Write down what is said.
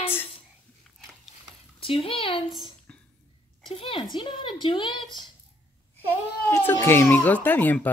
Two hands. Two hands. You know how to do it. It's okay, amigo. Está bien,